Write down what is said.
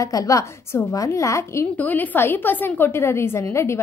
ಅಲ್ವಾ? So 1 lac into ಇಲ್ಲಿ 5% ಕೊಟ್ಟಿರೋ ರೀಸನಿಂದ ಡಿವೈಡ್.